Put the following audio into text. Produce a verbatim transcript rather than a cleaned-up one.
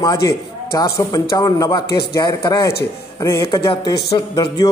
આજે ચારસો પંચાવન નવા કેસ જાહેર કરાયા છે અને એક હજાર ત્રેસઠ દર્દીઓ.